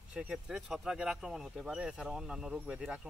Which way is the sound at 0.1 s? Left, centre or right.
Centre.